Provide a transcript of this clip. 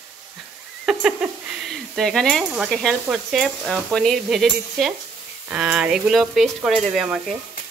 তো এখানে আমাকে হেল্প করছে, পনির ভেজে দিচ্ছে আর এগুলো পেস্ট করে দেবে আমাকে।